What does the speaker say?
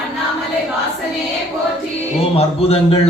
ஓம் அற்புதங்கள்.